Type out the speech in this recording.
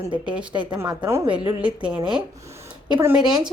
Taste అయితే మాత్రం వెల్లుల్లి తేనె. ఇప్పుడు మీరు ఏం